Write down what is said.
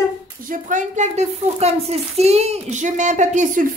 Je prends une plaque de four comme ceci, je mets un papier sulfurisé.